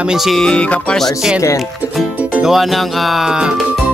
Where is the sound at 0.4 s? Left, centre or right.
Centre.